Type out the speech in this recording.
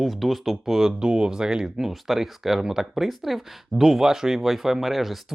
Був доступ до взагалі, ну, старих, скажімо так, пристроїв, до вашої Wi-Fi мережі.